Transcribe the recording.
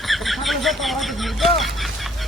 ছাগলের পেটটা ভরাইতেছি তো।